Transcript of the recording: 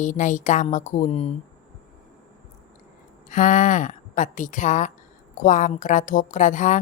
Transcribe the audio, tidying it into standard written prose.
ในกามคุณ 5. ปฏิฆะ ความกระทบกระทั่ง